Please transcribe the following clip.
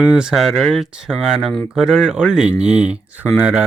군사를 청하는 글을 올리니 수나라.